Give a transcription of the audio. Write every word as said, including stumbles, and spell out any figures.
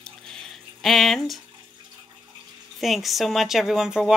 And thanks so much, everyone, for watching.